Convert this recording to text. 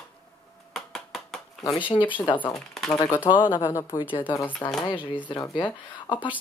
No mi się nie przydadzą, dlatego to na pewno pójdzie do rozdania, jeżeli zrobię. O, patrzcie.